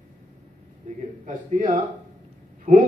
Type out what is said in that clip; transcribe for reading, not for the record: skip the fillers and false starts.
देखिए, कश्तियां फूंक।